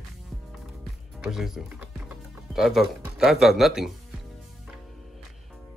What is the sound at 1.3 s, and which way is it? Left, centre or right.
Speech, centre.